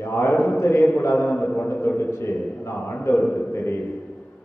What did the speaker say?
யாருக்கும் தெரியக்கூடாதுன்னு அந்த பொண்ணு தொட்டுச்சு. ஆனால் ஆண்டவருக்கு தெரியுது.